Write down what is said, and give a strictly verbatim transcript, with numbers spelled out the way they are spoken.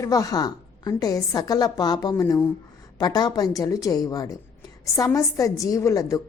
సర్వహ అంటే సకల పాపమును పటాపంచలు చేయువాడు. సమస్త జీవుల దుఃఖ.